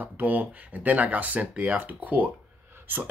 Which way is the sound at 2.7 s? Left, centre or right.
Right.